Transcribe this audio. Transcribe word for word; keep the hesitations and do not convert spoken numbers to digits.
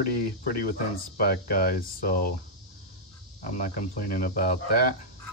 Pretty, pretty within spec, guys, so I'm not complaining about that.